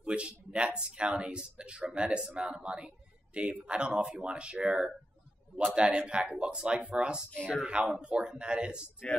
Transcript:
Which nets counties a tremendous amount of money. Dave, I don't know if you want to share what that impact looks like for us and how important that is to